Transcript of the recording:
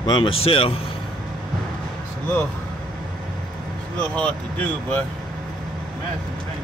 By myself. It's a little hard to do, but.